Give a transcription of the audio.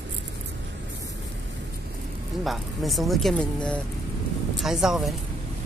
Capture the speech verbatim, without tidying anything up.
Mình bảo mình xuống dưới kia mình hái rau về.